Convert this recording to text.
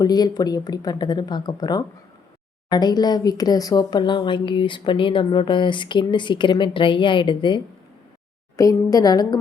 குளியல் பொடி எப்படி பண்ணுறதுன்னு பார்க்க போகிறோம். கடையில் விற்கிற சோப்பெல்லாம் வாங்கி யூஸ் பண்ணி நம்மளோட ஸ்கின்னு சீக்கிரமே ட்ரை ஆகிடுது. இப்போ இந்த நலுங்கு.